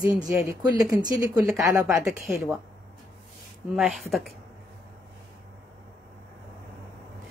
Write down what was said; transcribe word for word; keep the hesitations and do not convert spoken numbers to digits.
الزين ديالي، كلك انت اللي كلك على بعضك حلوة، الله يحفظك.